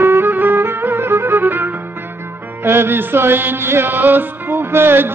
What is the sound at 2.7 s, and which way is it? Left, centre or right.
Music, right.